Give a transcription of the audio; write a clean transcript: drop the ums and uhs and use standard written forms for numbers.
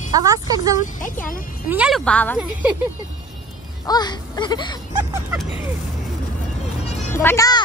А вас как зовут? Татьяна. Меня Любава. О. Пока!